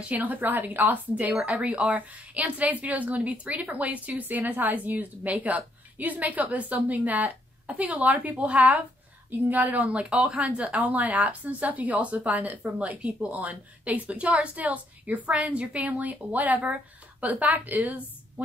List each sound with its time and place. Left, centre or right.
0.1 s a woman's voice: right